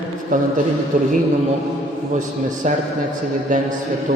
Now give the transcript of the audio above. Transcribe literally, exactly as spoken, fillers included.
В календарі літургійному восьме серпня це є День Святого.